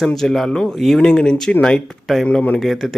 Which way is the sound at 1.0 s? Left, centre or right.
Centre.